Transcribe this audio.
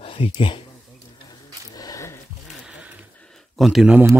Así que continuamos más.